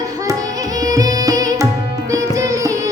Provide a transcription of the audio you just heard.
ہنیری بجلی۔